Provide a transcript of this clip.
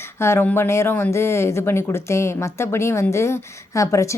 ரொம்ப நேரம் வந்து இது பண்ணி கொடுத்தேன். மற்றபடி வந்து பிரச்சனை.